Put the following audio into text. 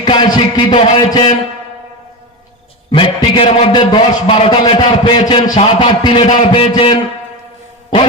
শিক্ষায় শিক্ষিত হয়েছেন, মেট্রিকের মধ্যে 10-12টা লেটার পেয়েছেন, 7-8টি লেটার পেয়েছেন। ওই